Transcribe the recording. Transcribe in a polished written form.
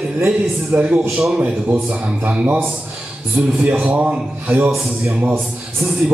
Lady sizlarga o'xsholmaydi, bo'lsa ham tannos. Zulfiyaxon, hayo sizga mos. Siz.